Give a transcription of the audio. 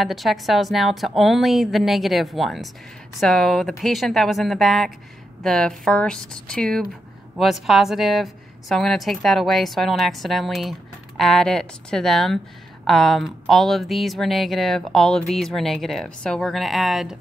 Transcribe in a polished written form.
The check cells now to only the negative ones. So the patient that was in the back, the first tube was positive. So I'm going to take that away so I don't accidentally add it to them. All of these were negative, all of these were negative. So we're going to add